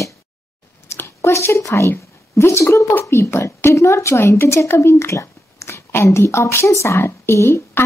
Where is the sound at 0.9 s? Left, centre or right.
Left.